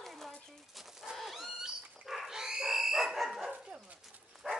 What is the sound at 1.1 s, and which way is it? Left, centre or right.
Pig, centre.